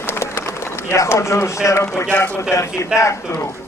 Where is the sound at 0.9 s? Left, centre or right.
Left.